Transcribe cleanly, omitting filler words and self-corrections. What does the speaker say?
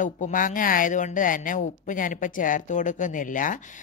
ഉപ്പുമാങ്ങ ആയതുകൊണ്ട് തന്നെ ഉപ്പ് ഞാനിപ്പോൾ ചേർത്ത് കൊടുക്കുന്നില്ല.